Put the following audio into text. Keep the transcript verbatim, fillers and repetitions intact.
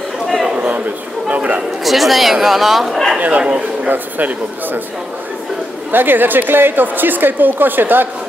Co to kurwa ma być? Dobra. Krzycz do niego, no. Nie no, bo chyba cofnęli, bo bez sensu. Tak jest, jak się klei, to wciskaj po ukosie, tak?